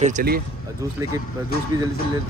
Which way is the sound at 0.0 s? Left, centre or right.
Right.